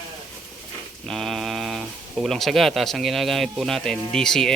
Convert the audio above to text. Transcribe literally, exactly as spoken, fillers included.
Na kulang sa gatas, ang ginagamit po natin D C M.